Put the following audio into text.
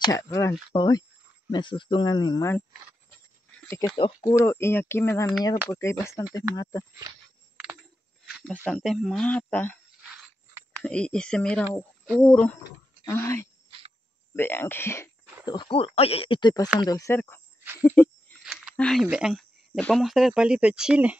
Charral. Ay, me asustó un animal. Es que está oscuro y aquí me da miedo porque hay bastantes matas. Bastantes matas. Y se mira oscuro. Ay, vean que está oscuro. Ay, ay, estoy pasando el cerco. Ay, vean. Les voy a mostrar el palito de chile.